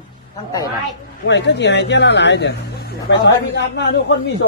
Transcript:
ทางใต้น่ะ โอ้ย ก็สิให้เที่ยละหลายเด้อ ไปถอยปิกอัพมาทุกคนมีโช